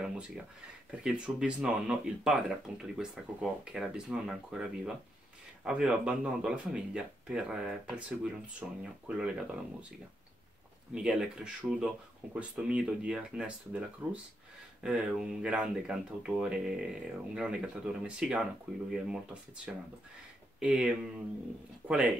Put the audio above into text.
La musica, perché il suo bisnonno, il padre appunto di questa Cocò, che era bisnonna ancora viva, aveva abbandonato la famiglia per perseguire un sogno, quello legato alla musica. Miguel è cresciuto con questo mito di Ernesto de la Cruz, un grande cantautore messicano a cui lui è molto affezionato. E qual è